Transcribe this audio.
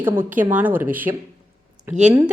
மிக முக்கியமான ஒரு விஷயம், எந்த